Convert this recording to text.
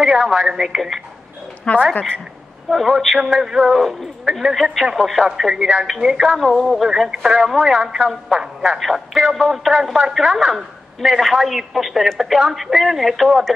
Համար են եկել։ Բայց ոչ մեզ հետ չեն խոսացել իրանք, եկան ու ուղիղ հենց պրամոյ անցան բարձրացան։ Դե որ դրանք բարձրանան, մեր հայի պոստերը պետք է անցնեն, հետո։